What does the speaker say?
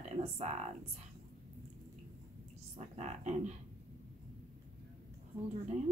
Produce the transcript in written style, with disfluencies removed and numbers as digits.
In the sides, just like that, and hold her down.